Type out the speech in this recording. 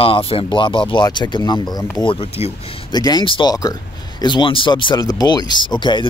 Off and blah, blah, blah. Take a number. I'm bored with you. The gangstalker is one subset of the bullies, okay?